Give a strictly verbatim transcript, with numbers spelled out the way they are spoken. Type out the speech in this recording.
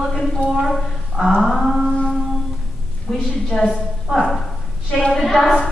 Looking for? Um, we should just, what, shake the dust.